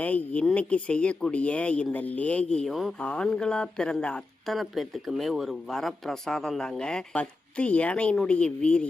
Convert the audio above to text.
இன்னைக்கு செய்யக்கூடிய இந்த லேகியம் ஆண்களா பிறந்த அத்தனை பேர்த்துக்குமே ஒரு வரப்பிரசாதம் தாங்க. 10 யானையினுடைய வீரியம்.